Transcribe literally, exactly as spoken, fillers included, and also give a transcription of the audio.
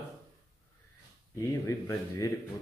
И выбрать дверь.